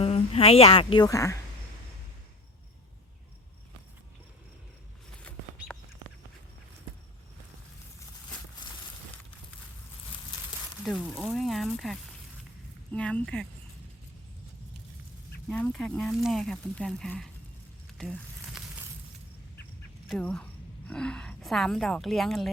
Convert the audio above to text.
หายากอยู่ค่ะ ดูโอ้ยงามคัก งามคัก งามคักงามแน่ค่ะเพื่อนๆค่ะ ดู ดู สามดอกเรียงกันเลย